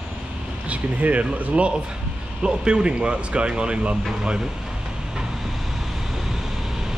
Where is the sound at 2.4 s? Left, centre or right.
Right.